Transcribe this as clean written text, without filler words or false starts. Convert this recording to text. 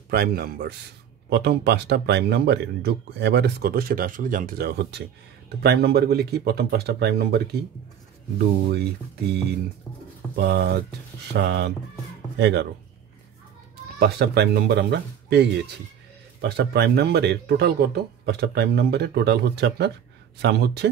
Prime numbers. প্রথম পাঁচটা prime নাম্বারের যোগ অ্যাভারেজ কত সেটা আসলে জানতে চাওয়া হচ্ছে। তো প্রাইম নাম্বারগুলি কি? প্রথম পাঁচটা প্রাইম নাম্বার কি? 2, 3, 5, 7, 11। পাঁচটা প্রাইম নাম্বার আমরা পেয়ে গিয়েছি। পাঁচটা প্রাইম নাম্বারের টোটাল কত? পাঁচটা প্রাইম নাম্বারের টোটাল হচ্ছে আপনার সাম হচ্ছে।